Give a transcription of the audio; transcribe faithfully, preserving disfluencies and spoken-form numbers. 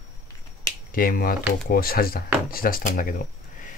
ゲームは投稿し始しだしたんだけど。